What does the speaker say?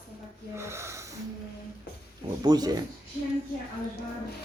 Łobuzie. Cienkie, ale bardzo.